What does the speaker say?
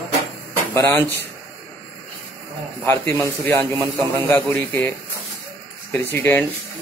Branch भारतीय मंसूरिया अंजुमन कमरंगागुड़ी के president.